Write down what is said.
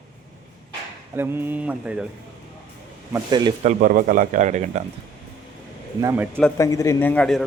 ಅಲ್ಲೇ ಹ್ಞೂ ಅಂತ ಇದ್ದಾಳೆ. ಮತ್ತೆ ಲಿಫ್ಟಲ್ಲಿ ಬರ್ಬೇಕಲ್ಲ ಕೆಳಗಡೆ ಗಂಟ ಅಂತ. ಇನ್ನು ಮೆಟ್ಲು ಹತ್ತಂಗಿದ್ರೆ ಇನ್ನು ಹೆಂಗೆ ಆಡಿರೋ.